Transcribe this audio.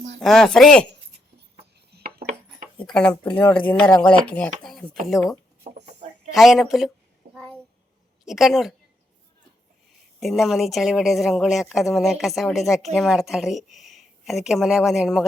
ಹಾಂ ಸರಿ. ಈ ಕಡೆ ನಮ್ಮ ಪಿಲ್ಲು ನೋಡ್ರಿ, ದಿನ ರಂಗೋಲಿ ಹಾಕಿನಿ ಹಾಕ್ತಾಳೆ ನಮ್ಮ ಪಿಲ್ಲು. ಹಾಯ್ ಏನೋ ಪಿಲ್ಲು, ಈ ಕಡೆ ನೋಡು. ದಿನ ಮನೆ ಚಳಿ ಹೊಡೆಯೋದು, ರಂಗೋಲಿ ಹಾಕೋದು, ಮನ್ಯಾಗ ಕಸ ಹೊಡೆಯೋದು ಅಕ್ಕಿನೇ ಮಾಡ್ತಾಳ್ರಿ. ಅದಕ್ಕೆ ಮನ್ಯಾಗ ಒಂದು ಹೆಣ್ಮಗಳು.